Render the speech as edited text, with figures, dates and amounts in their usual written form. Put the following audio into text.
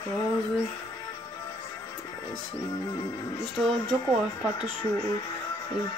Cose. Sì, questo gioco è fatto su il